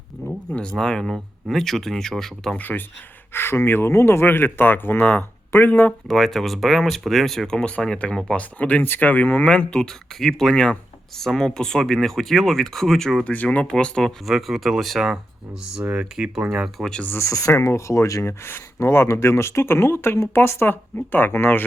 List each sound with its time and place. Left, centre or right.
0.3 s speech: centre
2.6 s speech: left
3.3 s speech: left
6.1 s speech: centre
13.2 s speech: left
13.7 s speech: centre
14.3 s speech: centre
15.8 s speech: right
16.6 s speech: centre
17.2 s speech: left